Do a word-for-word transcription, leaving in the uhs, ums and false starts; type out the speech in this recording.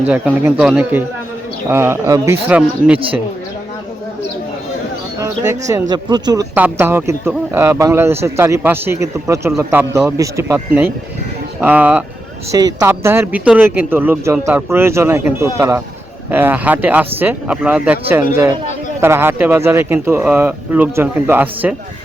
যে এখানে কিন্তু অনেকেই আহ, বিশ্রাম নিচ্ছে। আপনারা দেখছেন যে প্রচুর তাপদাহ কিন্তু আহ, বাংলাদেশের চারিপাশেই কিন্তু প্রচণ্ড তাপদাহ, বৃষ্টিপাত নেই। আহ, সেই তাপদাহের ভিতরে কিন্তু লোকজন তার প্রয়োজনে কিন্তু তারা আহ, হাটে আসছে। আপনারা দেখছেন যে তারা হাটে বাজারে কিন্তু আহ, লোকজন কিন্তু আসছে।